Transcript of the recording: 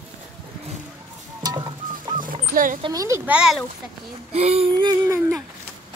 Lóra, te mindig belelógsz a képbe. Ne, ne, ne.